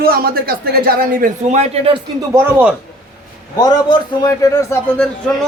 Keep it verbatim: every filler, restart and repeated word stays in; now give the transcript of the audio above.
আমাদের কাছ থেকে যারা নেবেন, সুমাইয়া ট্রেডার্স কিন্তু বরাবর বরাবর সুমাইয়া ট্রেডার্স আপনাদের জন্য।